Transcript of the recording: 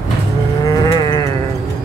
(no speech)